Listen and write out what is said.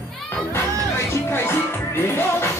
开心开心，